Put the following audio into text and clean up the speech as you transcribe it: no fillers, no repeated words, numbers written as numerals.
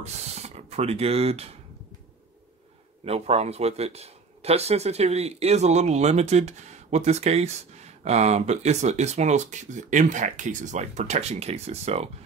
Works pretty good. No problems with it. Touch sensitivity is a little limited with this case, but it's one of those impact cases, like protection cases. So